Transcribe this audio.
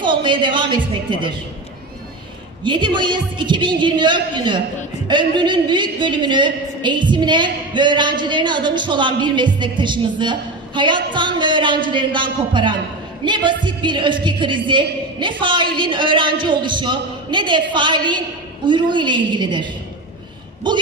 Olmaya devam etmektedir. 7 Mayıs 2024 günü ömrünün büyük bölümünü eğitimine ve öğrencilerine adamış olan bir meslektaşımızı hayattan ve öğrencilerinden koparan ne basit bir öfke krizi, ne failin öğrenci oluşu, ne de failin uyruğu ile ilgilidir. Bugün